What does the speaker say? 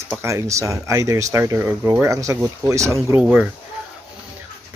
Pakain sa either starter or grower? Ang sagot ko is ang grower.